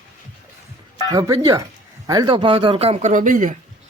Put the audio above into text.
હવે પૈ હાલ તો ભાવ તારું કામ કરવા બેસી જા.